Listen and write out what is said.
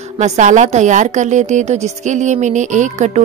मसाला तैयार कर लेते हैं। तो जिसके लिए मैंने एक कटोरी।